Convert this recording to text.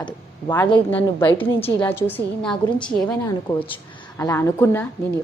వాళ్ళు నన్ను బయట నుంచి ఇలా చూసి నా గురించి ఏమైనా అనుకోవచ్చు. అలా అనుకున్నా నేను.